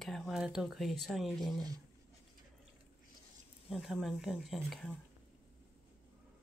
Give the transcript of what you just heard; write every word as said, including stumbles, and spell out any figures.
开花的都可以上一点点，让它们更健康。